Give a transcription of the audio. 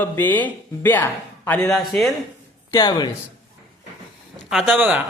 बे, ब्या आलेला असेल त्यावेळेस. आता बघा.